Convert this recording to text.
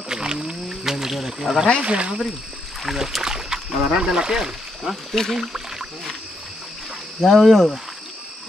Agarra ese, Rodrigo. Agarrar de la piedra. Ah, sí, sí. Ya lo yo.